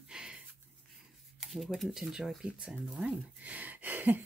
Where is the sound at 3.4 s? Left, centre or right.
Right.